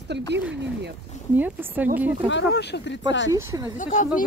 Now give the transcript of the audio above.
Ностальгии у меня нет. Нет ностальгии? Ну, смотрите, как почищено. Здесь очень много.